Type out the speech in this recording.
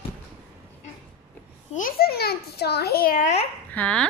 There's another song here. Ha?